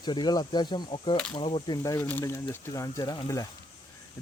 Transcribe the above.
ചെടികൾ അത്യാവശ്യം ഒക്കെ മുള പൊട്ടി ഉണ്ടായി വരുന്നുണ്ട്. ഞാൻ ജസ്റ്റ് കാണിച്ചു തരാം. കണ്ടില്ലേ?